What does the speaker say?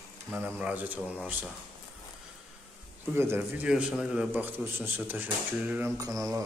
Mənə müraciət olunarsa. Bu qədər. Videoya sona qədər baxdığınız üçün sizə təşəkkür edirəm. Kanala